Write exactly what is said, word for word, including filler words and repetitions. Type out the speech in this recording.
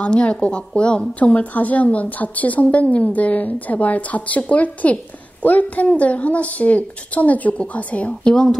많이 할 것 같고요. 정말 다시 한번 자취 선배님들 제발 자취 꿀팁, 꿀템들 하나씩 추천해주고 가세요. 이왕.